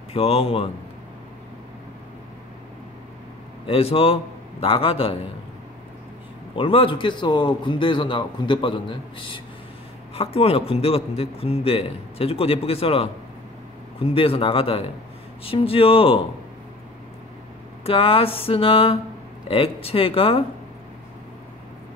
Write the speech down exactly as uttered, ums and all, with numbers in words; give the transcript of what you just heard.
병원에서 나가다예요. 얼마나 좋겠어. 군대에서 나, 군대 빠졌네. 씨, 학교가 아니라 군대 같은데. 군대. 제주껏 예쁘게 써라. 군대에서 나가다예요. 심지어 가스나 액체가.